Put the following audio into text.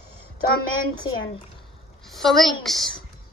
Darmanitan. Phalanx.